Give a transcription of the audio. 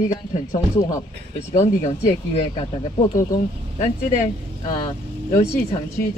你讲很充足吼，就是讲利用这个机会，共大家报告讲，咱这个游戏场区。